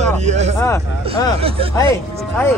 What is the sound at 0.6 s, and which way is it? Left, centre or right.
Speech, centre.